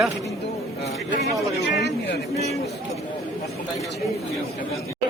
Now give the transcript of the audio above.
কিন্তু শহীদ মিনারে পুষ্পস্তবক অর্পণ করেছেন।